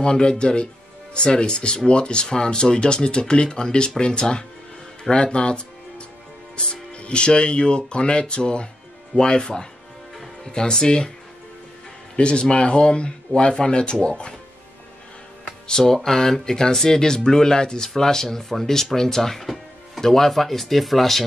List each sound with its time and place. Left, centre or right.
0.0 s speech: left
12.2 s speech: left
15.6 s speech: centre